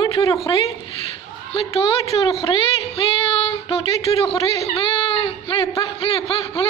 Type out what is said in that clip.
Meow.